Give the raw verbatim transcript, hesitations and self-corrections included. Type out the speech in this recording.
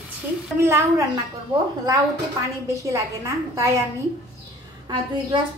আমি লাউ রান্না করব। লাউতে পানি বেশি লাগে না, তাই আমি দুই গ্লাস।